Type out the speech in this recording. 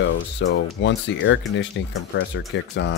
So once the air conditioning compressor kicks on,